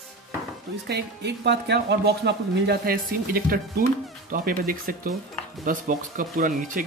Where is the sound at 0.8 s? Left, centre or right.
Right.